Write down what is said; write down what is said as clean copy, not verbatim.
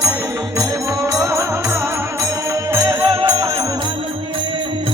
जय बोलो हनुमान.